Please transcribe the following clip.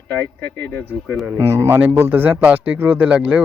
Tight থাকে, এটা ঝুঁকে না নিচে। মানে বলতেছেন প্লাস্টিক রোদে লাগলে।